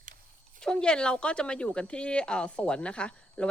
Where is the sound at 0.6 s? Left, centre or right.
Centre.